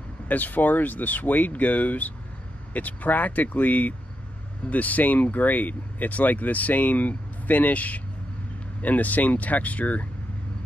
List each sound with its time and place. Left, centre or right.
0.3 s speech: left